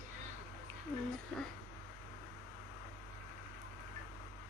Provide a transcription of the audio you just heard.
นะคะ